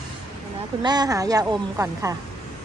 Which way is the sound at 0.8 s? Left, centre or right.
Centre.